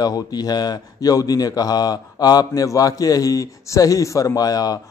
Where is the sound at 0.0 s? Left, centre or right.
Left.